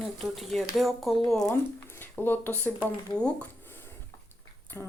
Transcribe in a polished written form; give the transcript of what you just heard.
Тут є Деоколон, лотос і бамбук.